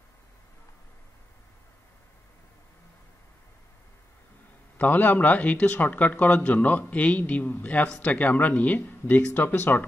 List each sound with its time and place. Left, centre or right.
4.7 s speech: left